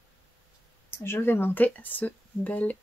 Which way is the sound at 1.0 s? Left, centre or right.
Left.